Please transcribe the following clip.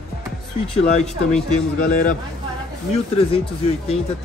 Switch Lite também temos, galera, 1.380.